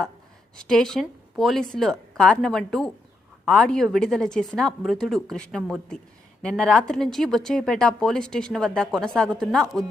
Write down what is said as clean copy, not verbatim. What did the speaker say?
Station పోలీసుల కారణమంటూ audio విడుదల చేసిన మృతుడు కృష్ణమూర్తి. నిన్న రాత్రి నుంచి బుచ్చయ్యపేట పోలీస్ స్టేషన్ వద్ద కొనసాగుతున్న.